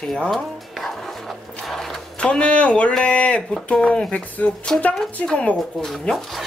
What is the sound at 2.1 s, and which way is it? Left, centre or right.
A woman's voice, left.